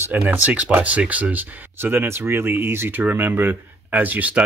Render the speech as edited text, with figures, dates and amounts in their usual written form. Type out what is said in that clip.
And then 6x6s. So then it's really easy to remember as you